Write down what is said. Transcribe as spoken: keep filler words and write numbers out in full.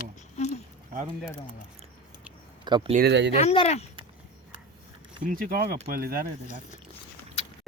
काढून द्या आता मला. कपली रे त्याची ते. थांब जरा. तुमची का गप्पा जा रे ते.